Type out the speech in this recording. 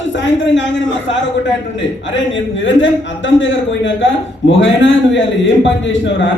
సాయంత్రం కాగానే మా సార్ ఒకటే అంటుండే, అరే నిరంజన్ అద్దం దగ్గర పోయినాక మొగైనా నువ్వు ఇవాళ ఏం పని చేసినావురా?